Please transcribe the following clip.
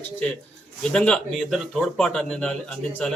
విధంగా మీ ఇద్దరు తోడ్పాటు అందించాలి.